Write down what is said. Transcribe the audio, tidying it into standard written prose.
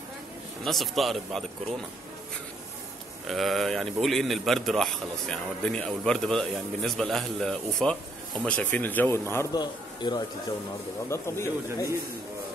الناس افتقرت بعد الكورونا. يعني بقول إيه، ان البرد راح خلاص يعني، هو الدنيا أو البرد بدأ يعني. بالنسبة لأهل اوفا هم شايفين الجو النهارده. إيه رأيك الجو النهارده؟ ده طبيعي. الجو جميل.